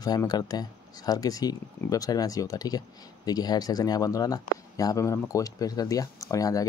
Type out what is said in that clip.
में करते हैं, हर किसी वेबसाइट में ऐसे ही होता है, ठीक है। देखिए हेड सेक्शन यहाँ बंद हो रहा है ना, यहाँ पे मैंने अपना पोस्ट पेश कर दिया और यहाँ जाके।